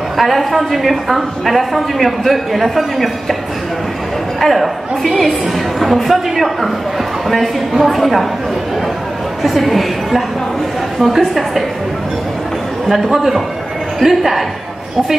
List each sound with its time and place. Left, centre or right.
0.2 s a woman's voice: centre
4.4 s a woman's voice: centre
7.8 s a woman's voice: centre
9.4 s a woman's voice: centre
12.8 s a man's voice: centre